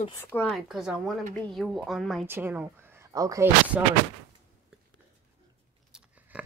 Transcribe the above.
Subscribe, because I want to be you on my channel. Okay, sorry.